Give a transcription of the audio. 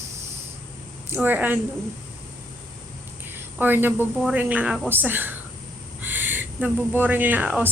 Or ano, or naboboring lang ako sa.